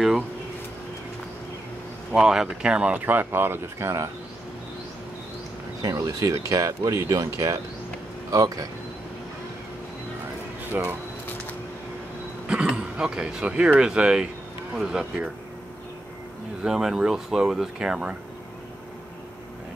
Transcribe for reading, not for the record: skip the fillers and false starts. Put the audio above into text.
While I have the camera on a tripod, I'll just kind of, I can't really see the cat. What are you doing, cat? Okay. Alright, so, okay, so here is a, what is up here? Let me zoom in real slow with this camera.